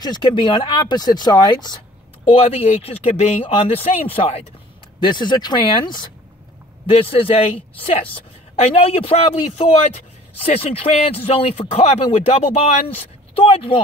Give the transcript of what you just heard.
H's can be on opposite sides, or the H's can be on the same side. This is a trans. This is a cis. I know you probably thought cis and trans is only for carbon with double bonds. Thought wrong.